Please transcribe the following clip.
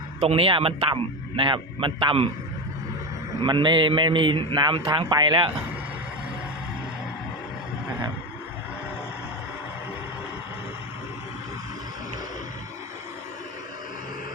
ตรงนี้มันต่ำนะครับ มันต่ำ มันไม่มีน้ำทางไปแล้ว นะครับ